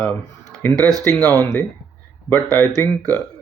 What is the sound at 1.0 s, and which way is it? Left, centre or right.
Speech, left.